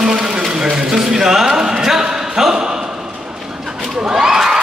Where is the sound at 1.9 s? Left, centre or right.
Centre.